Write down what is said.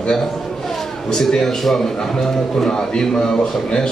و c'était un choix من احنا كنا عاديين ما وخرناش.